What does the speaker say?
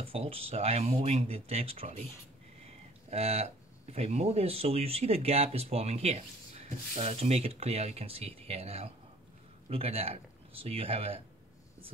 Fault. So I am moving the dex trolley. If I move this, so you see the gap is forming here. To make it clear, you can see it here now. Look at that. So you have a